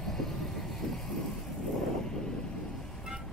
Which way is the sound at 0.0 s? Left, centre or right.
Centre.